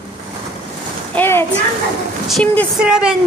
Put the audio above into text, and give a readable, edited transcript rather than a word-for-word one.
Evet. Şimdi sıra bende.